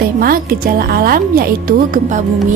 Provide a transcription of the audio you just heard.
Tema gejala alam yaitu gempa bumi.